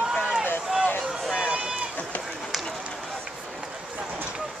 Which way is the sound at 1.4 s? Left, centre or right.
Right.